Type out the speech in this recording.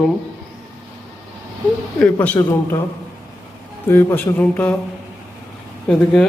এই পাশের রুমটা, তো এই পাশের রুমটা এদিকে।